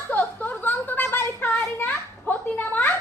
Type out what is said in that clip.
তোর যন্ত্রণা বাড়ি খাওয়ারি না হতি না আমার।